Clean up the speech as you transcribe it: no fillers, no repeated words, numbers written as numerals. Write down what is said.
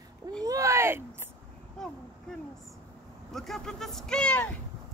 What? Oh my goodness. Look up at the sky.